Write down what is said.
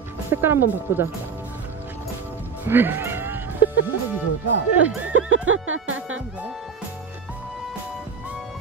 색깔 한번 바꾸자. 무슨 색이 좋을까?